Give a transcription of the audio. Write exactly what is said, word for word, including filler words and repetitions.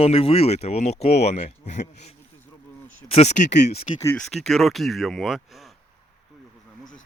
Не вилите, воно коване. Воно могло бути зроблено ще. Це скільки, скільки, скільки років йому, а? Так, хто його знає, може.